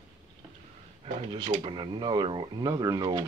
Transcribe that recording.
And I just opened another Nova.